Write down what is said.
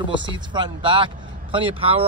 Seats front and back, plenty of power.